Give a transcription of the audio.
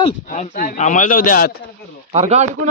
आम्हाला जाऊ द्या आत. अरे गाडी.